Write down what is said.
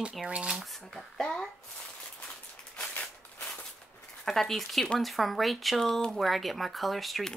Earrings. I got that. I got these cute ones from Rachel, where I get my Color Street.